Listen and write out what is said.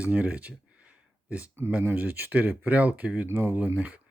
Різні речі. Десь в мене вже 4 прялки відновлених.